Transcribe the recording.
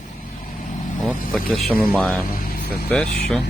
От таке, що ми маємо. Це те, що